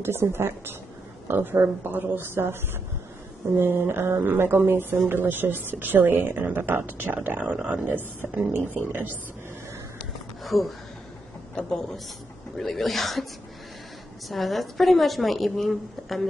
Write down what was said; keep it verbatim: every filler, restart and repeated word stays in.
Disinfect all of her bottle stuff. And then um, Michael made some delicious chili, and I'm about to chow down on this amazingness. Whew, the bowl is really, really hot. So that's pretty much my evening. I'm